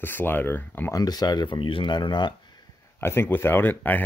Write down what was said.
The slider. I'm undecided if I'm using that or not. I think without it, I